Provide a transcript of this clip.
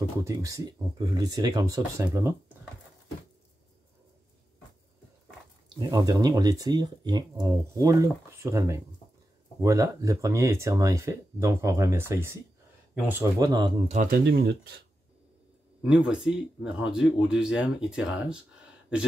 Le côté aussi, on peut l'étirer comme ça tout simplement. Et en dernier, on l'étire et on roule sur elle-même. Voilà, le premier étirement est fait. Donc, on remet ça ici. Et on se revoit dans une trentaine de minutes. Nous voici rendus au deuxième étirage.